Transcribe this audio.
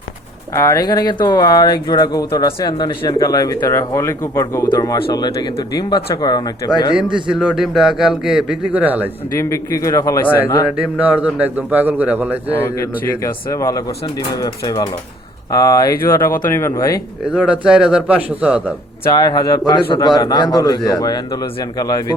আর এখানে কিন্তু আর এক জোড়া কবুতর আছে ইন্দোনেশিয়ান কালারের ভিতরে, হলি কুপার কবুতর, মাশাআল্লাহ। এটা কিন্তু ডিম বাচ্চা করানো একটা পেয়ার। ভাই ডিম দিছিল, ডিমটা কালকে বিক্রি করে ফেলাইছি। ডিম বিক্রি করে ফেলাইছেন না? একজনে ডিম নেওয়ার জন্য একদম পাগল করে ফেলাইছে, এই জন্য দিয়ে ওকে, ঠিক আছে, ভালো করছেন, ডিমের ব্যবসায় ভালো। এই জোড়াটা কত নেবেন ভাই? এই জোড়াটা 4500 চাওয়া দাম। 4500 টাকা না? Andalusian। Andalusian কালারের।